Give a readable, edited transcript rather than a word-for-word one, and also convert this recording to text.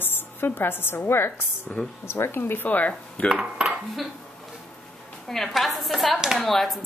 Food processor works. It was working before. Good. We're going to process this up and then we'll add some